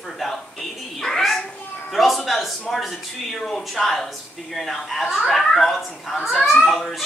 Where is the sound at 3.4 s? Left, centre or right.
Centre.